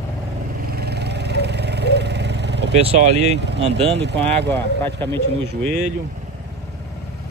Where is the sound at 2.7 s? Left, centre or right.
Right.